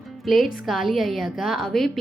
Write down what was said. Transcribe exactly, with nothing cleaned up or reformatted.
Plates ఖాళీ అయ్యాక అవే.